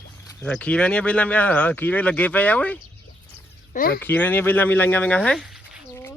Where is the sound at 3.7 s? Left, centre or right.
Left.